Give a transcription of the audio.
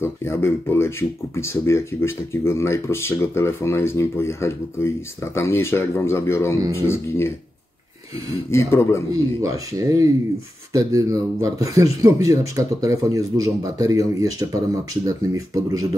To ja bym polecił kupić sobie jakiegoś takiego najprostszego telefona i z nim pojechać, bo to i strata mniejsza, jak wam zabiorą, czy zginie. I problemów. I właśnie, i wtedy no, warto też pomyśleć na przykład o telefonie z dużą baterią i jeszcze paroma przydatnymi w podróży.